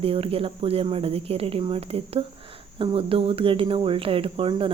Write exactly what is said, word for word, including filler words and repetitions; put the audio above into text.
ದೇವ್ರಿಗೆಲ್ಲ ಪೂಜೆ ಮಾಡೋದಕ್ಕೆ ರೆಡಿ ಮಾಡ್ತಿತ್ತು. ನಮ್ಮ ಮುದ್ದು ಊದ್ಗಡ್ಡಿನ ಉಲ್ಟಾ ಇಟ್ಕೊಂಡು.